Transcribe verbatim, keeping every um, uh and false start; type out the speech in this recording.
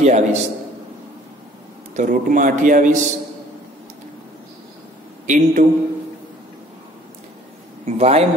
અઠ્યાવીસ, તો રૂટમાં અઠ્યાવીસ ઇન્ટુ વાય.